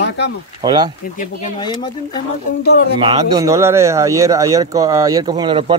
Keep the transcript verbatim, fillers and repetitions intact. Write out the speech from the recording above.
Hola. En tiempo que no hay más de un, es más de un dólar. De más de un dólar. Ayer, ayer, ayer que fuimos al aeropuerto.